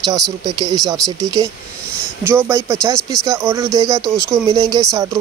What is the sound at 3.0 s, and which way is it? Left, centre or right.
Speech, centre.